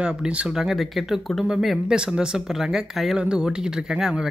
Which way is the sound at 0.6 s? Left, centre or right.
Centre.